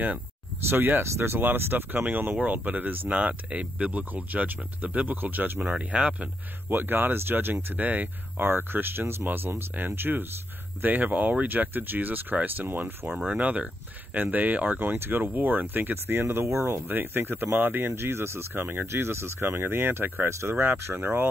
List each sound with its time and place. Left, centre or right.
0.7 s speech: right
1.0 s speech: right
1.4 s speech: right
5.6 s speech: right
6.7 s speech: right
7.6 s speech: right
8.5 s speech: right
13.3 s speech: right
20.2 s speech: right
20.6 s speech: right